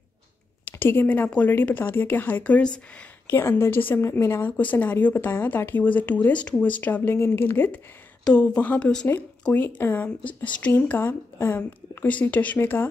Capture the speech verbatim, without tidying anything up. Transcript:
ठीक है, मैंने आपको ऑलरेडी बता दिया कि हाइकर्स के अंदर, जैसे मैंने आपको सिनेरियो बताया that he was a tourist who was travelling in Gilgit, तो वहाँ पे उसने कोई स्ट्रीम का, किसी चश्मे का।